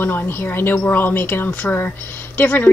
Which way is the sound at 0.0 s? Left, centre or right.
Left.